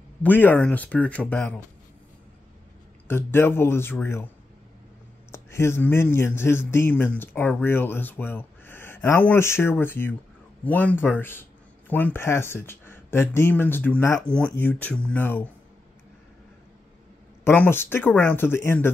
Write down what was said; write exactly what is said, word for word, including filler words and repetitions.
We are in a spiritual battle. The devil is real. His minions, his demons are real as well. And I want to share with you one verse, one passage that demons do not want you to know. But I'm going to stick around to the end of